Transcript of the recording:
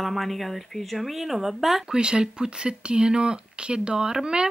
La manica del pigiamino, vabbè. Qui c'è il puzzettino che dorme.